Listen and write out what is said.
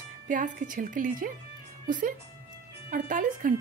प्याज के छिलके लीजिए, उसे 48 घंटे।